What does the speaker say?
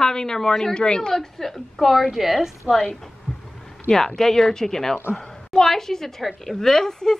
Having their morning drink. Turkey looks gorgeous. Like, Yeah, get your chicken out. Why she's a turkey. This is